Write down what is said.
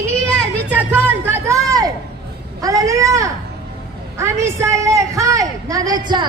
יהיה ניצחון גדול! הללויה! עם ישראל חי לנצח!